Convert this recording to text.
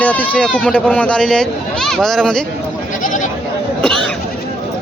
जाती शेळ्या खूप मोठ्या प्रमाणात आलेल्या आहेत बाजारामध्ये.